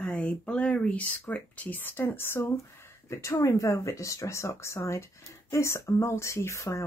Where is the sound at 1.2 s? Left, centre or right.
Left.